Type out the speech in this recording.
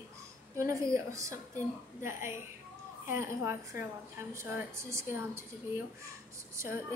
Doing a video of something that I haven't vlogged for a long time, so let's just get on to the video. So.